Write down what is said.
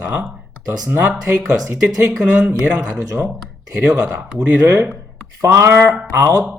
Does not take us. 이때 take는 얘랑 다르죠. 데려가다. 우리를 far out.